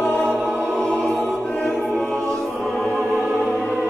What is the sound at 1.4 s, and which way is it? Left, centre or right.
Music, centre.